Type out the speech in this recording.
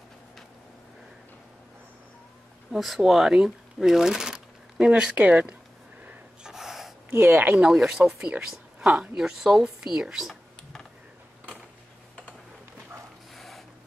No swatting, really. I mean, they're scared. Yeah, I know you're so fierce. Huh? You're so fierce.